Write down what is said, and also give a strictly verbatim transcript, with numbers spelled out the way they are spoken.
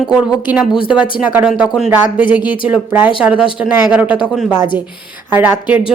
করবো কি না বুঝতে পারছি না, কারণ তখন রাত বেজে গিয়েছিল প্রায় সাড়ে দশটা না এগারোটা তখন বাজে। আর রাত্রের জন্য।